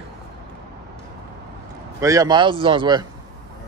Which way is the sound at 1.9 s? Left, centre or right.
Centre.